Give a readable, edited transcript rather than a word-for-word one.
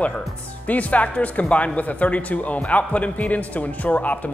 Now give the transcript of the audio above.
These factors, combined with a 32 ohm output impedance to ensure optimal